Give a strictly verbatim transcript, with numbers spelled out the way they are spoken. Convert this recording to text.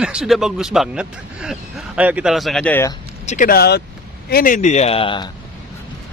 Sudah bagus banget. Ayo kita langsung aja ya. Check it out. Ini dia.